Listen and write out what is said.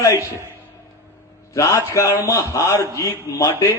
છે. રાજકારણમાં હાર જીત માટે.